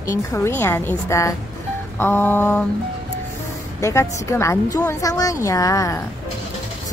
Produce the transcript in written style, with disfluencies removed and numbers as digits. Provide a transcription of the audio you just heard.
In Korean is that 내가 지금 안 좋은 상황이야.